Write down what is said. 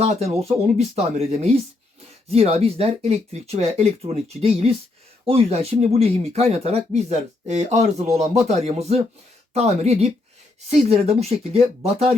Zaten olsa onu biz tamir edemeyiz. Zira bizler elektrikçi veya elektronikçi değiliz. O yüzden şimdi bu lehimi kaynatarak bizler arızalı olan bataryamızı tamir edip sizlere de bu şekilde batarya